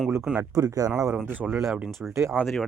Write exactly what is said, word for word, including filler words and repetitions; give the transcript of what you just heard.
உங்களுக்கும் நட்பு இருக்குது, அதனால் அவர் வந்து சொல்லலை அப்படின்னு சொல்லிட்டு ஆதிரையோட.